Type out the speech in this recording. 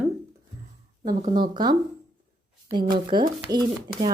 നമുക്ക് നോക്കാം. നിങ്ങൾക്ക് ഈ